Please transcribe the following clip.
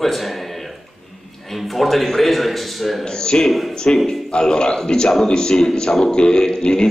È in forte ripresa XXL. Sì, allora diciamo di sì, diciamo che l'inizio